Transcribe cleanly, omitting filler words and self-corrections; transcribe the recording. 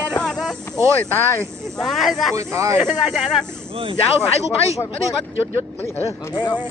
โอ้ยตาย ได้ได้ โอ้ยตาย ได้ได้ ยาวสายกูไปมานี่ก่อนหยุดหยุดมานี่เออ เอาหยุดแล้ว